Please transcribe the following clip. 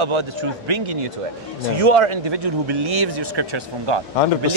About the truth, bringing you to it. So you are an individual who believes your scriptures from God. 100%.